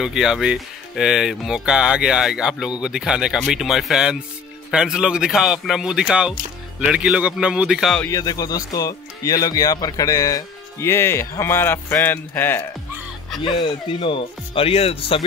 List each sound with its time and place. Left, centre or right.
0.0 s speech: centre
8.1 s speech: centre
13.4 s speech: left